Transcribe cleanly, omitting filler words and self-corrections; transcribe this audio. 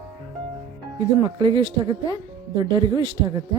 ಇದು ಮಕ್ಕಳಿಗೂ ಇಷ್ಟ ಆಗುತ್ತೆ, ದೊಡ್ಡವರಿಗೂ ಇಷ್ಟ ಆಗುತ್ತೆ.